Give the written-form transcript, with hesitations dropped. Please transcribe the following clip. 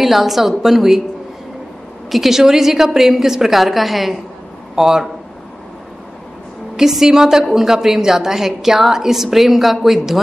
लालसा उत्पन्न हुई कि किशोरी जी का प्रेम किस प्रकार का है और किस सीमा तक उनका प्रेम जाता है, क्या इस प्रेम का कोई ध्वनि।